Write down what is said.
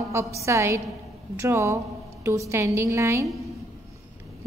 Upside draw two standing line.